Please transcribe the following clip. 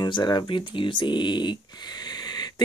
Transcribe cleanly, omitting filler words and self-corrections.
That I've been using.